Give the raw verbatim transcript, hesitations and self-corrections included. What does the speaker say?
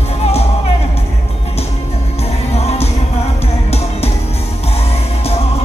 Oh, baby. Every day gon' be a birthday.